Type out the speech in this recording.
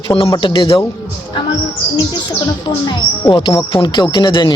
Phone নাম্বারটা দিয়ে দাও। আমার নিজস্ব কোনো ফোন নাই। ও, তোমাকে ফোন কেউ কিনে দেয়নি?